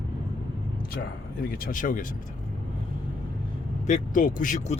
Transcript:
자, 이렇게 차 세우겠습니다. 100도, 99도.